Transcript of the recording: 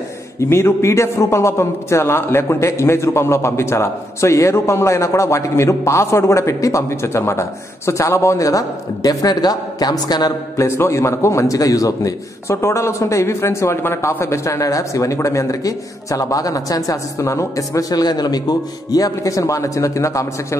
మీరు PDF రూపంలో పంపించాలా లేకుంటే ఇమేజ్ రూపంలో పంపించాలా, సో ఏ రూపంలో అయినా కూడా వాటికి మీరు పాస్వర్డ్ కూడా పెట్టి పంపించవచ్చు అనమాట. సో చాలా బాగుంది కదా, డెఫినెట్ గా cam scanner place లో ఇది మనకు మంచిగా యూజ్ అవుతుంది. సో టోటల్ చూసుకుంటే ఇవి ఫ్రెండ్స్ ఇవాళ మన top 5 best Android apps. ఇవన్నీ కూడా మీ అందరికీ చాలా బాగా నచ్చాయని ఆశిస్తున్నాను. ఎస్పెషల్ గా ఇందులో మీకు ఏ అప్లికేషన్ బాగా నచ్చిందో కింద కామెంట్ సెక్షన్.